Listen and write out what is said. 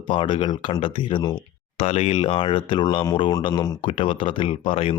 പാടുകൾ കണ്ടെത്തിയിരുന്നു. തലയിൽ ആഴത്തിലുള്ള മുറിവുണ്ടെന്നും കുറ്റപത്രത്തിൽ പറയുന്നു.